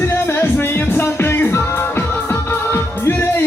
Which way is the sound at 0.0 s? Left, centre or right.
Left.